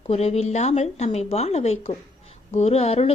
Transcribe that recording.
குறைவில்லாமல் நம்மை வாழ வைக்கும். குரு அருள்.